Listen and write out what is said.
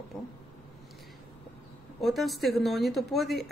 Όταν στεγνώνει το πόδι,